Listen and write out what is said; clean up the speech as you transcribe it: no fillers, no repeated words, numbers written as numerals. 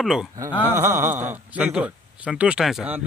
आप लोग? हाँ, संतुष्ट हैं सर।